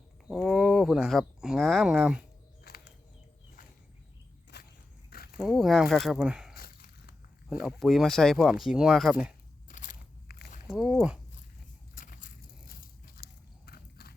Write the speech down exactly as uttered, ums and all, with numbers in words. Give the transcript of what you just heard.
โอ้พุ่นนะครับ งามงาม โอ้งามครับครับพุ่นนะ เพิ่นเอาปุ๋ยมาใส่พร้อมขี้งัวครับเนี่ย โอ้